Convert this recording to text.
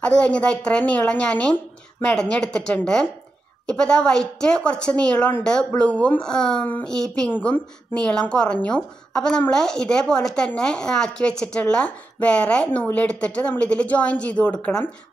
അത് കഴിഞ്ഞിതാ ഇത്രയും നീളം ഞാൻ മെടഞ്ഞെടുത്തിട്ടുണ്ട്. ഇപ്പോൾ ഇതാ വൈറ്റ് കുറച്ച് നീളമുണ്ട്, ബ്ലൂവും ഈ പിങ്കും നീളം കുറഞ്ഞു. അപ്പോൾ നമ്മൾ ഇതേപോലെ തന്നെ ആക്കി വെച്ചിട്ടുള്ള വേറെ നൂലെടുത്തിട്ട് നമ്മളിതിൽ ജോയിൻ ചെയ്ത് കൊടുക്കണം.